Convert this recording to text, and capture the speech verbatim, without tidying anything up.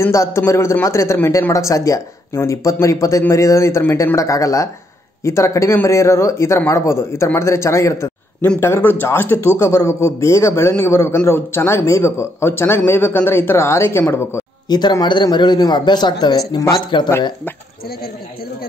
ಹತ್ತು ಮರಿಗಳಿದ್ರೆ ಮಾತ್ರ ಈ ಥರ ಮೇಂಟೈನ್ ಮಾಡೋಕ್ಕೆ ಸಾಧ್ಯ. ನೀವು ಒಂದು ಇಪ್ಪತ್ತು ಮರಿ ಇಪ್ಪತ್ತೈದು ಮರಿ ಇದ್ರೆ ಈ ಥರ ಮೇಂಟೈನ್ ಮಾಡೋಕ್ಕಾಗಲ್ಲ. ಈ ಥರ ಕಡಿಮೆ ಮರಿ ಇರೋರು ಈ ಥರ ಮಾಡ್ಬೋದು. ಈ ಥರ ಮಾಡಿದ್ರೆ ಚೆನ್ನಾಗಿರ್ತದೆ. ನಿಮ್ಮ ಟಗರುಗಳು ಜಾಸ್ತಿ ತೂಕ ಬರಬೇಕು, ಬೇಗ ಬೆಳವಣಿಗೆ ಬರ್ಬೇಕಂದ್ರೆ ಅವು ಚೆನ್ನಾಗಿ ಮೇಯ್ಬೇಕು. ಅವು ಚೆನ್ನಾಗಿ ಮೇಯ್ಬೇಕಂದ್ರೆ ಈ ಥರ ಆರೈಕೆ ಮಾಡಬೇಕು. ಈ ಥರ ಮಾಡಿದ್ರೆ ಮರಿಗಳು ನೀವು ಅಭ್ಯಾಸ ಆಗ್ತವೆ, ನಿಮ್ಮ ಮಾತು ಕೇಳ್ತವೆ.